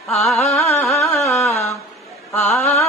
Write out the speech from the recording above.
ఆ ఆ.